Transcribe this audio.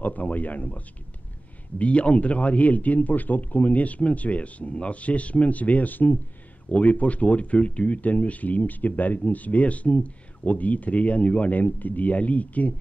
At han var hjernevasket. Vi andre har hele tiden forstått kommunismens vesen, nazismens vesen, og vi forstår fullt ut den muslimske verdens vesen, og de tre jeg nå har nevnt, de er like.